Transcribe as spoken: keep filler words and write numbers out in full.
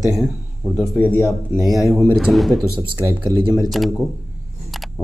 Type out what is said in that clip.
हैं। और दोस्तों यदि आप नए आए हो मेरे चैनल पे तो सब्सक्राइब कर लीजिए मेरे चैनल को।